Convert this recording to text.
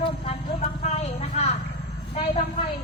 ชมการจุดบั้งไฟนะคะ ได้บั้งไฟ